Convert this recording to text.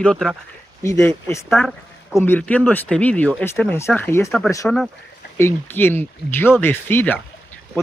Otra y de estar convirtiendo este vídeo, este mensaje y esta persona en quien yo decida.